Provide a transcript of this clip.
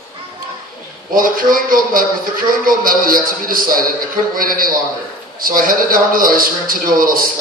Well, with the curling gold medal yet to be decided, I couldn't wait any longer. So I headed down to the ice rink to do a little.